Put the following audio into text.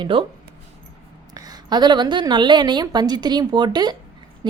வேண்டும். அதில் வந்து நல்ல எண்ணெயும் பஞ்சுத்திரியும் போட்டு.